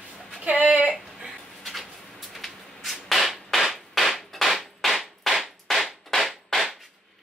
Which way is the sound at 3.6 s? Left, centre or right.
Centre.